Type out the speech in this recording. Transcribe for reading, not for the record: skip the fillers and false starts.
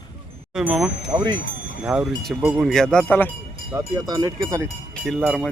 होय मामा. धावरी. धावरीचे बघून घ्या दाताला. दाती आता नेटके चालेल. खिल्लार.